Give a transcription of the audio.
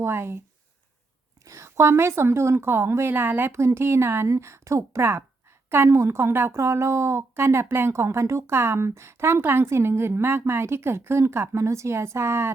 วย ความไม่สมดุลของเวลาและพื้นที่นั้นถูกปรับ การหมุนของดาวเคราะห์โลก การดัดแปลงของพันธุกรรม ท่ามกลางสิ่งอื่นๆมากมายที่เกิดขึ้นกับมนุษยชาติ